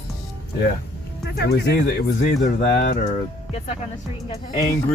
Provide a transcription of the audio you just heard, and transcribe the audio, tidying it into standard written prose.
Yeah. It was either that or Get stuck on the street and get hit. Angry.